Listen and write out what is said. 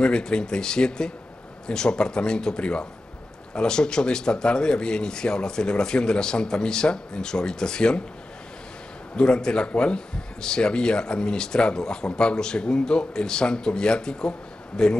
9:37 en su apartamento privado. A las 8 de esta tarde había iniciado la celebración de la Santa Misa en su habitación, durante la cual se había administrado a Juan Pablo II el Santo Viático de